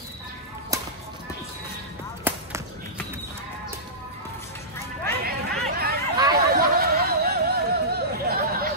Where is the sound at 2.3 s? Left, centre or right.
Centre.